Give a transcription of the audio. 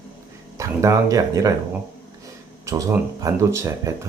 당당한 게 아니라요. 조선, 반도체, 배터리.